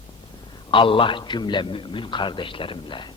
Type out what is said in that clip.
Allah cümle mümin kardeşlerimle.